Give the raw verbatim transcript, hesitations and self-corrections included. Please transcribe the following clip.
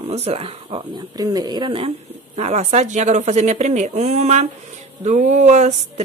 Vamos lá, ó, minha primeira, né? A laçadinha, agora eu vou fazer minha primeira. Uma, duas, três.